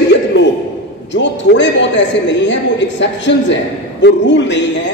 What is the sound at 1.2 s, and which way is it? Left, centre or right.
A man's voice, left.